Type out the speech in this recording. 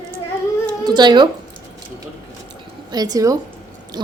তো যাই হোক, এই ছিল।